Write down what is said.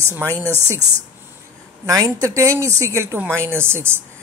Minus 6. Ninth term is equal to minus 6.